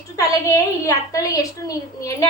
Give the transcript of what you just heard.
ತಲೆಗೆ ಇಲ್ಲಿ ಹತ್ತಳಿಗೆ ಎಷ್ಟು ಎಣ್ಣೆ.